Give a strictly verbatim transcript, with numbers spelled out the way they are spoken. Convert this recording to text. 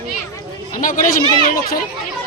అన్న, ఒక నిమిషం ఇక్కడ చూడండి ఒకసారి.